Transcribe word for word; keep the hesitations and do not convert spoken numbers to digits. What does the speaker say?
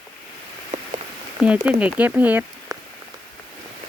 เนี่ยจิ้นก็เก็บเห็ด